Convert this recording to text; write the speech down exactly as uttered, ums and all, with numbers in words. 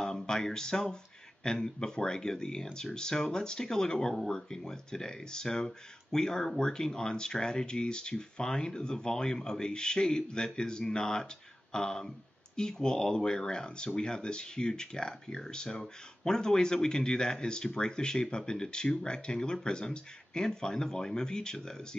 Um, by yourself and before I give the answers. So let's take a look at what we're working with today. So we are working on strategies to find the volume of a shape that is not um, equal all the way around. So we have this huge gap here. So one of the ways that we can do that is to break the shape up into two rectangular prisms and find the volume of each of those.